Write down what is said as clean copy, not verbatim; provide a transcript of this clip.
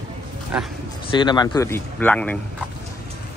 อ่ะซื้อน้ำมันพืชอีกลังหนึ่ง